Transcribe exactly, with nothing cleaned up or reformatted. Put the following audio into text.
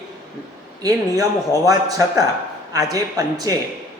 એ નિયમ હોવા છતાં આજે પંચે.